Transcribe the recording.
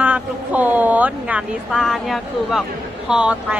ากทุกคนงานลิซ่าเนี่ยคือแบบคอแต